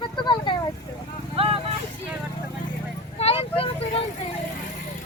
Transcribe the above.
तुम्हाला काय वाटतं? कायमस्वरूपी राहील का?